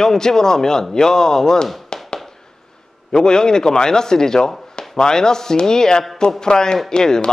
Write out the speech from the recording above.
0 집어넣으면 0은 요거 0이니까 마이너스 1이죠. 마이너스 2f prime 1.